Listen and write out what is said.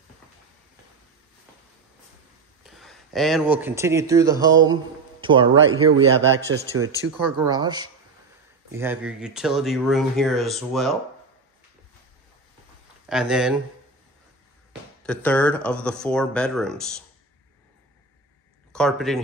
And we'll continue through the home. To our right here, we have access to a two-car garage. You have your utility room here as well. And then the third of the four bedrooms. Carpeted